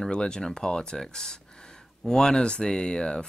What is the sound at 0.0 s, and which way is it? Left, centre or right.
Speech, centre.